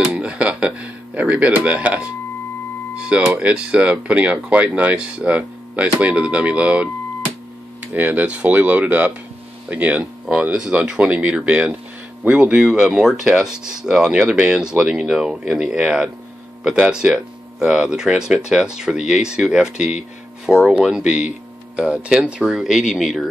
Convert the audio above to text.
And every bit of that. So it's putting out quite nicely into the dummy load, and it's fully loaded up again. This is on 20 meter band. We will do more tests on the other bands, letting you know in the ad. But that's it. The transmit test for the Yaesu FT-401B 10 through 80 meter.